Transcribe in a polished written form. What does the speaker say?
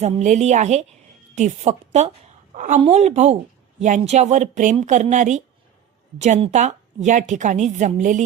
जमलेली आहे ती फक्त अमोल भाऊ यांच्यावर प्रेम करणारी जनता या ठिकाणी जमलेली.